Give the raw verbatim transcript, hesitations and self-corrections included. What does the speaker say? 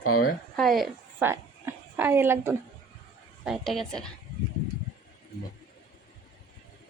পাওয়ে। ফায়ে ফায়ে লাগতো না, পায়েরটা গেছে। বাহ।